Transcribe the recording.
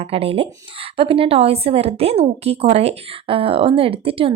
കടയിൽ. അപ്പോൾ പിന്നെ ടോയ്സ് വെറുതെ നോക്കി കുറേ ഒന്നും എടുത്തിട്ടൊന്നും.